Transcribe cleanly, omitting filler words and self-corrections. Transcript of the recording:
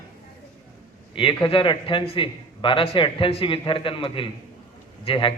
1088, 1288 विद्यार्थ्यांमधील जे.